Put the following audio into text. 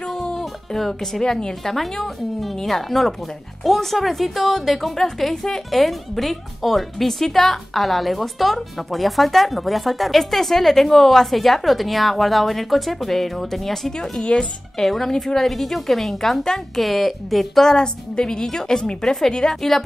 Que se vea ni el tamaño ni nada, no lo pude ver. Un sobrecito de compras que hice en Brick All. Visita a la Lego Store, no podía faltar, no podía faltar. Este ese le tengo hace ya, pero lo tenía guardado en el coche porque no tenía sitio, y es una minifigura de Virillo que me encantan, que de todas las de Virillo es mi preferida, y la